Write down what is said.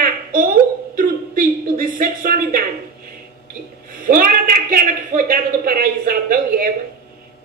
Outro tipo de sexualidade, que fora daquela que foi dada no paraíso a Adão e Eva.